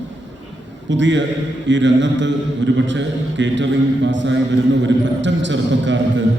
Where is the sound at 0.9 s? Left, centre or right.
Right.